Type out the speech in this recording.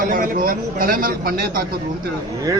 ಮಾಡಿದ್ರು, ತಲೆ ಮೇಲೆ ಬಂಡೆ ಹಾಕಿದ್ರು ಅಂತ ಹೇಳಿ.